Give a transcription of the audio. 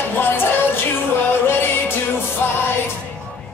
Once held you were ready to fight.